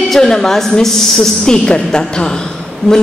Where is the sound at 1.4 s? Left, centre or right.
Centre.